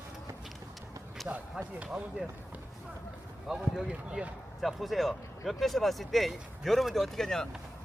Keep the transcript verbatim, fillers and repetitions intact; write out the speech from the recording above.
자, 다시 와보세요. 와보세요. 여기 뒤에. 자, 보세요. 옆에서 봤을 때 여러분들 어떻게 하냐.